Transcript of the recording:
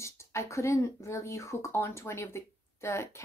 I couldn't really hook on to any of the